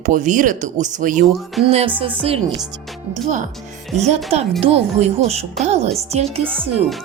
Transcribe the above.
Повірити у свою невсесильність. 2. Я так довго його шукала, стільки сил.